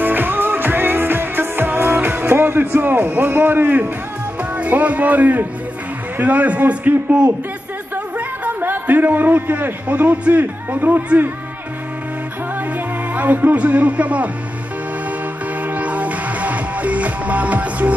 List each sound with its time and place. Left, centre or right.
0.0 s music: right
3.2 s a man's voice: right
4.4 s a man's voice: right
12.5 s speech: right
15.6 s music: right